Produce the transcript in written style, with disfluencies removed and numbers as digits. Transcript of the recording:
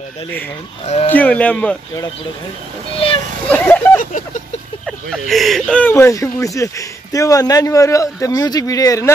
के हो ल्याम्बो? एउटा बुढो। मैले बुझेँ। त्यो भन्दा नि बरु त्यो म्युजिक भिडियो हेर्न।